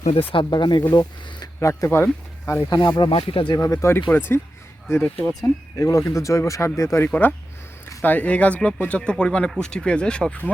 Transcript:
আপনাদের ছাদ বাগানে এগুলো রাখতে পারেন। আর এখানে আমরা মাটিটা যেভাবে তৈরি করেছি, যে দেখতে পাচ্ছেন, এগুলো কিন্তু জৈব সার দিয়ে তৈরি করা। তাই এই গাছগুলো পর্যাপ্ত পরিমাণে পুষ্টি পেয়ে যায় সবসময়।